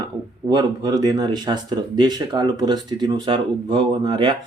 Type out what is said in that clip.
वर भर देणारे शास्त्र देशकाल परिस्थितीनुसार उद्भवणाऱ्या.